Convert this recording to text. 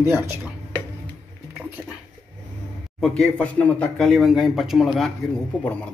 இதையும் அரைச்சிக்கலாம். Okay okay, first நம்ம தக்காளி, வெங்காயம், பச்சை மிளகா, இருங்க உப்பு போட மறந்து.